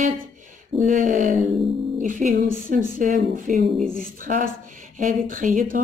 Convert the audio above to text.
اللي فيهم السمسم وفيهم les strass، هذه تخيطهم.